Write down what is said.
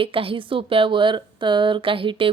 काही सोफ्यावर तर काही.